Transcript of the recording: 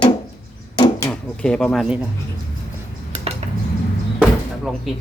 โอเคประมาณนี้นะ ครับลองปิด